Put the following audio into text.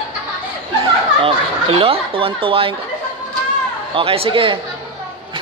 Oh, hello? Tuwan-tuwa yung... Okay, sige.